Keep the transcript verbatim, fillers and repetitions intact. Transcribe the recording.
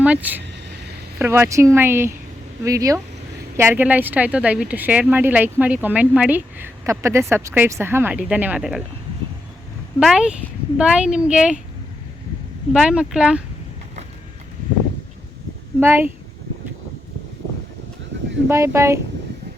Much for watching my video. ಯಾರಿಗೆಲ್ಲ ಇಷ್ಟ ಆಯಿತೋ ದಯವಿಟ್ಟು ಶೇರ್ ಮಾಡಿ, ಲೈಕ್ ಮಾಡಿ, ಕಾಮೆಂಟ್ ಮಾಡಿ, ತಪ್ಪದೆ ಸಬ್ಸ್ಕ್ರೈಬ್ ಸಹ ಮಾಡಿ. ಧನ್ಯವಾದಗಳು. ಬಾಯ್ ಬಾಯ್ ನಿಮಗೆ. ಬಾಯ್ ಮಕ್ಕಳ, ಬಾಯ್ ಬಾಯ್ ಬಾಯ್.